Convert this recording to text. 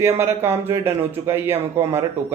ये हमारा काम जो है डन हो चुका है, ये हमको हमारा टोकन।